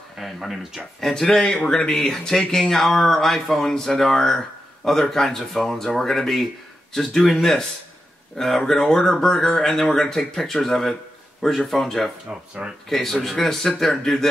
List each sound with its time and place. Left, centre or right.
0.2 s speech: centre
1.0 s speech: centre
12.3 s speech: right
12.9 s speech: centre